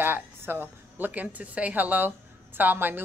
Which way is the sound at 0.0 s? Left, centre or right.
Right.